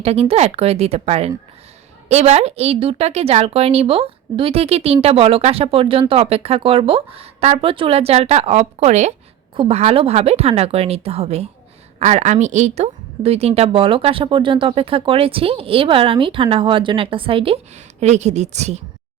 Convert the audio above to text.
কিন্তু অ্যাড করে দিতে পারেন। এবার এই দুধটাকে জাল করে নিব। 2 থেকে 3টা বলক আসা পর্যন্ত অপেক্ষা করব। তারপর চুলার জালটা অফ করে খুব ভালোভাবে ঠান্ডা করে নিতে হবে। আর আমি এই তো 2-3টা বলক আসা পর্যন্ত অপেক্ষা করেছি। এবার আমি ঠান্ডা হওয়ার জন্য একটা সাইডে রেখে দিচ্ছি।